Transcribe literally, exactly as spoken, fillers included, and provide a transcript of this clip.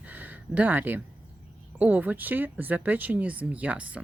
Далі овочі, запечені з м'ясом.